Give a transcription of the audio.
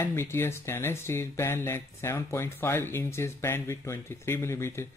Material stainless steel, band length 7.5 inches, bandwidth 23 mm.